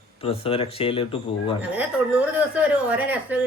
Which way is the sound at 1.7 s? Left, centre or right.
Centre.